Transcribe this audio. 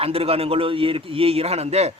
안 들어가는 걸로 이렇게 이 얘기를 하는데.